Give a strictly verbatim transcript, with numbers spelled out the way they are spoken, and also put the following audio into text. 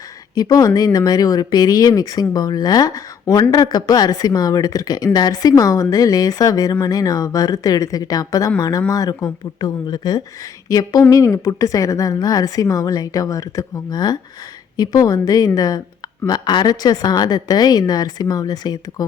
இப்போ வந்து இந்த மாதிரி ஒரு பெரிய மிக்சிங் பவுலில் ஒன்றரை கப்பு அரிசி மாவு எடுத்திருக்கேன். இந்த அரிசி மாவு வந்து லேசாக வெறுமனே நான் வறுத்து எடுத்துக்கிட்டேன். அப்போ தான் மணமாக இருக்கும் புட்டு உங்களுக்கு. எப்போவுமே நீங்கள் புட்டு செய்கிறதா இருந்தால் அரிசி மாவு லைட்டாக வறுத்துக்கோங்க. இப்போது வந்து இந்த அரைச்ச சாதத்தை இந்த அரிசி மாவில் சேர்த்துக்கோங்க.